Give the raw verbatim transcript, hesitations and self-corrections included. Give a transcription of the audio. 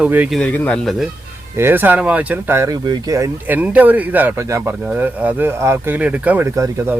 ഉപയോഗിക്കുന്നതായിരിക്കും നല്ലത്. ഏത് സാധനം വാങ്ങിച്ചാലും ടയർ ഉപയോഗിക്കുക. എൻ- എന്റെ ഒരു ഇതാ കേട്ടോ ഞാൻ പറഞ്ഞത്. അത് അത് ആർക്കെങ്കിലും എടുക്കാം, എടുക്കാതിരിക്കുക, അത്.